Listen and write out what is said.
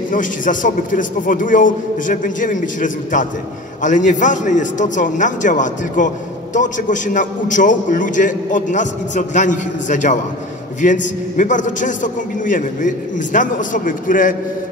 Umiejętności, zasoby, które spowodują, że będziemy mieć rezultaty. Ale nieważne jest to, co nam działa, tylko to, czego się nauczą ludzie od nas i co dla nich zadziała. Więc my bardzo często kombinujemy. My znamy osoby, które